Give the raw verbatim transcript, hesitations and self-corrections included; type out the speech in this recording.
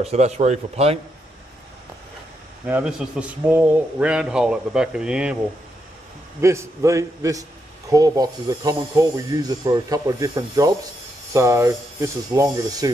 So that's ready for paint. Now this is the small round hole at the back of the anvil. This, the, this core box is a common core. We use it for a couple of different jobs. So this is longer to suit.